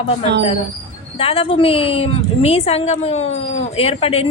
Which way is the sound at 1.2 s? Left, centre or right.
Left.